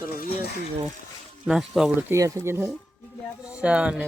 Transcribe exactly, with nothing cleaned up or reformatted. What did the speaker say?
જો નાસ્તો આપણો તૈયાર થઈ ગયેલો છે, ચા અને.